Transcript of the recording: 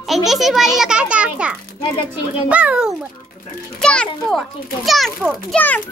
And this is what you look at after. Yeah, the chicken. Boom! Done for! Done for! Done.